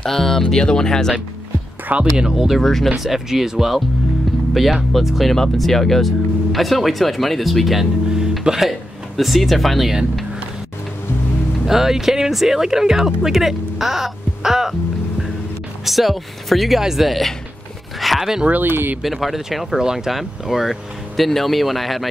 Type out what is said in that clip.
The other one has probably an older version of this FG as well. But yeah, let's clean them up and see how it goes. I spent way too much money this weekend, but the seats are finally in. Oh, you can't even see it. Look at them go. Look at it. So for you guys that haven't really been a part of the channel for a long time or didn't know me when I had my